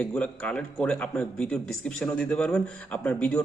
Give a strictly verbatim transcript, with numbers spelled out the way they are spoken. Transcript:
ট্যাগগুলো collect করে আপনার video ডিসক্রিপশনও দিতে পারবেন, আপনার ভিডিও।